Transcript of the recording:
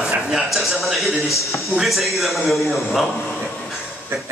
Nyacak sama lagi jadi mungkin saya kita mengenai.